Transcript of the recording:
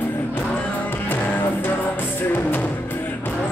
I'm now from the.